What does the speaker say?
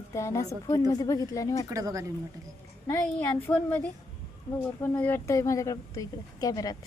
आणि असं फोनमध्ये बघितलं आणि तिकडे बघायला वाटायला. नाही, आणि फोनमध्ये बघ, फोनमध्ये वाटतंय माझ्याकडे बघतो इकडे कॅमेऱ्यात.